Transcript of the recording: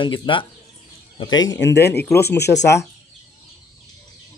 Gitna. Okay? And then, i-close mo siya sa